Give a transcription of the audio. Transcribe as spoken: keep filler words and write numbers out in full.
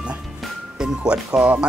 นะ เป็นขวดคอมา